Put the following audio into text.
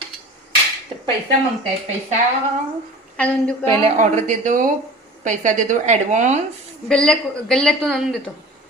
तो पैसा मांगता है, पैसा. आणून देऊ का? पहले ऑर्डर दे दो, पैसा दे दो एडवांस. गल्ल्यातून आणून देतो.